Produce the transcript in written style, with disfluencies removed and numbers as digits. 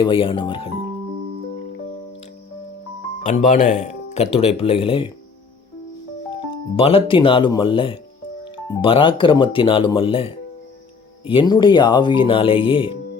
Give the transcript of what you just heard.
தேவையானவர்கள். அன்பான கர்த்தருடைய பிள்ளைகளே, பலத்தினாலும் அல்ல, பராக்கிரமத்தினாலும் அல்ல, என்னுடைய ஆவியினாலேயே.